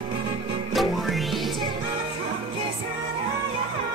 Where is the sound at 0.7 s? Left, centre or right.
Centre.